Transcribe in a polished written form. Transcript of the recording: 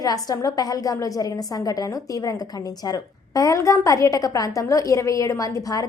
రాష్ట్రంలో పెహల్గాంలో జరిగిన సంఘటనను తీవ్రంగా ఖండించారు. పెహల్గాం పర్యాటక ప్రాంతంలో 27 మంది భారతీయులు.